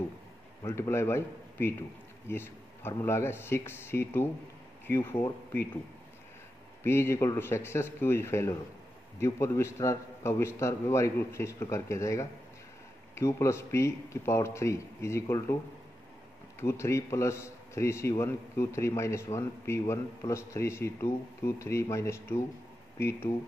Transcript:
Multiply by P2। ये formula आ गया 6 C2 Q4 P2। P is equal to success, Q is failure। द्विपद विस्तार का विस्तार व्यवहारिक रूप से इस प्रकार किया जाएगा। Q plus P की power 3 is equal to Q3 plus 3 C1 Q3 minus 1 P1 plus 3 C2 Q3 minus 2 P2।